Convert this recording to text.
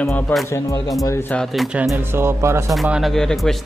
Mga parts, and welcome ulit sa ating channel. So para sa mga nagre-request.